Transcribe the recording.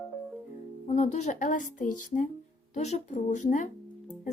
Воно дуже еластичне, дуже пружне.